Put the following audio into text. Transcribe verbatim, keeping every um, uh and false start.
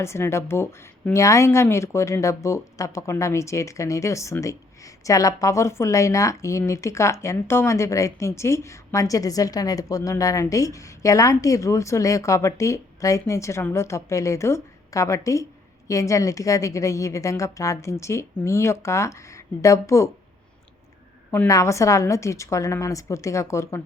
కావాల్సిన డబ్బు, న్యాయంగా మీరు కోరిన డబ్బు తప్పకుండా మీ చేతికి అనేది వస్తుంది. చాలా పవర్ఫుల్ అయిన ఈ నితిక ఎంతోమంది ప్రయత్నించి మంచి రిజల్ట్ అనేది పొందుండారండి. ఎలాంటి రూల్స్ లేవు కాబట్టి ప్రయత్నించడంలో తప్పే లేదు. కాబట్టి ఏంజల్ నితికా దగ్గర ఈ విధంగా ప్రార్థించి మీ యొక్క డబ్బు ఉన్న అవసరాలను తీర్చుకోవాలని మనస్ఫూర్తిగా కోరుకుంటున్నాను.